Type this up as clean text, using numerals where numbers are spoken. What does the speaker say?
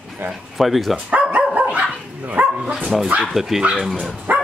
5 weeks ah? No, I think now it's 8:30 a.m.